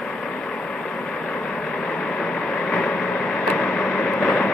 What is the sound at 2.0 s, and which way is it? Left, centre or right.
Vehicle, centre.